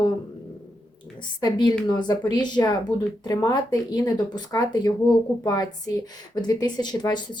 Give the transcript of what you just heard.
Стабільно Запоріжжя будуть тримати і не допускати його окупації в 2026.